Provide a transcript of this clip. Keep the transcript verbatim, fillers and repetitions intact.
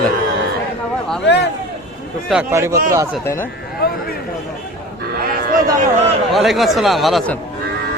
টুকটাক পাড়িপত্র আছে, তাই না? ওয়ালাইকুম আসসালাম, ভালো আছেন?